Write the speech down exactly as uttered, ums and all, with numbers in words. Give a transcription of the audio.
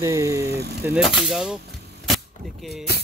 De tener cuidado de que.